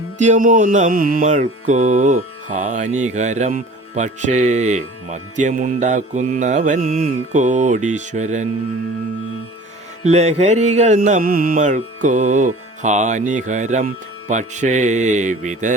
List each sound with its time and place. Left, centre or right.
0.2 s music: right
10.0 s music: right